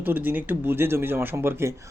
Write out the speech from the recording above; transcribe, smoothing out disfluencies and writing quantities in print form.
যিনি একটু বুঝে জমি জমা সম্পর্কে।